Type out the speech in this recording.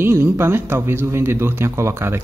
Bem limpa, né? Talvez o vendedor tenha colocado aqui.